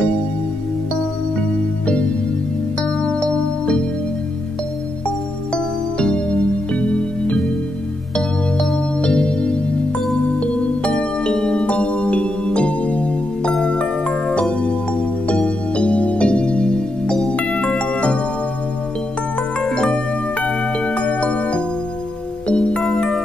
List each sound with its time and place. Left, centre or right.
1.9 s music: left
5.0 s music: centre
19.6 s music: centre